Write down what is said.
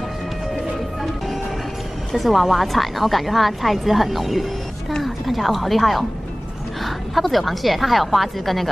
这是娃娃菜，然后感觉它的菜汁很浓郁。啊，这看起来哦，好厉害哦！它不只有螃蟹，它还有花枝跟那个。